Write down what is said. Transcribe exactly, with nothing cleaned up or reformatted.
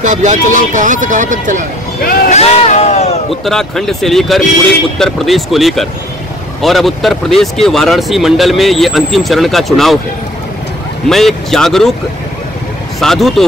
का अभियान चला और कहाँ से कहाँ तक चला है? उत्तराखंड से लेकर पूरे उत्तर प्रदेश को लेकर, और अब उत्तर प्रदेश के वाराणसी मंडल में ये अंतिम चरण का चुनाव है। मैं एक जागरूक साधु तो।